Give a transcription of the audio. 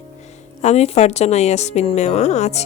আমি ফারজানা ইয়াসমিন মেওয়া আছি।